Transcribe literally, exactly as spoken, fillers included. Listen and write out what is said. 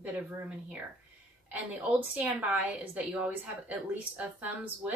bit of room in here. And the old standby is that you always have at least a thumb's width.